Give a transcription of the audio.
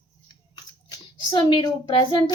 so మీరు present